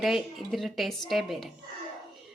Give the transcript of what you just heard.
ಇದ್ರ ಟೇಸ್ಟೇ ಬೇರೆ.